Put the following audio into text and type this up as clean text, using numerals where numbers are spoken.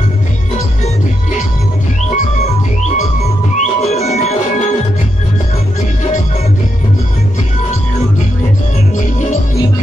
(no speech)